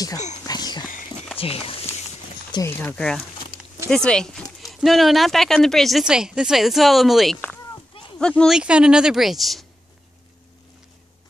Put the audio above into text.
You go. Back you go. There you go. There you go, girl. This way. No, no, not back on the bridge. This way. This way. Let's follow Malik. Look, Malik found another bridge.